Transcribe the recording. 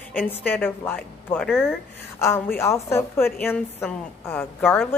instead of like butter. We also put in some garlic.